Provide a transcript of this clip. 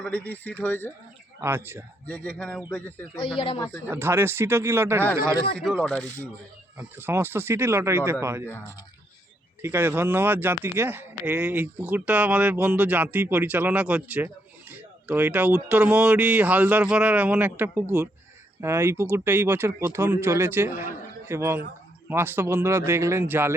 লটারিতেই seat হয়েছে। আচ্ছা। যে যেখানে উঠেছে সে সেখানেই বসেছে। আর ধারের সিটও কি লটারি? হ্যাঁ, ধারের সিটও লটারিতেই উঠেছে। আচ্ছা, সমস্ত সিটই লটারিতে পাওয়া যায়। হ্যাঁ। ঠিক আছে, ধন্যবাদ জাতিকে। এই পুকুরটা আমাদের বন্ধু জাতি পরিচালনা করছে। তো এটা উত্তর ময়ূরী হালদারপাড়ার এমন একটা পুকুর। এই পুকুরটা এই বছর প্রথম চলেছে এবং মাছ তো বন্ধুরা দেখলেন জালে।